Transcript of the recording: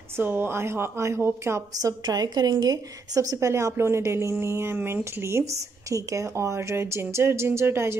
So I hope कि आप सब ट्राई करेंगे। सबसे पहले आप लोगों ने ले लेनी है मिंट लीव्स, ठीक है, और जिंजर।